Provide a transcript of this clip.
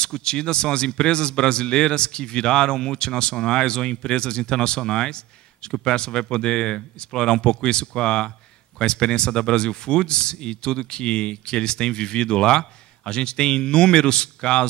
Discutida são as empresas brasileiras que viraram multinacionais ou empresas internacionais. Acho que o Persson vai poder explorar um pouco isso com a experiência da Brasil Foods e tudo que eles têm vivido lá. A gente tem inúmeros casos.